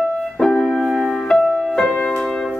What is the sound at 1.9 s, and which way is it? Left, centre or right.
Music, left.